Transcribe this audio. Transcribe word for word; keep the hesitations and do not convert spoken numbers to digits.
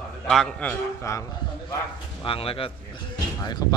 วางเออวาง วางแล้วก็ ไหลเข้าไป